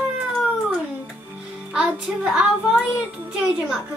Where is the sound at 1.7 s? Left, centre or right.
Centre.